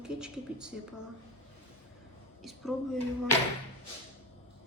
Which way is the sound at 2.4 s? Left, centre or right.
Centre.